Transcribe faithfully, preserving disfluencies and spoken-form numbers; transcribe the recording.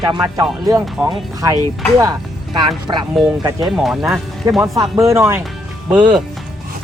จะมาเจาะเรื่องของไผ่เพื่อการประมงกับเจ๊หมอนนะ เจ๊หมอนฝากเบอร์หน่อย เบอร์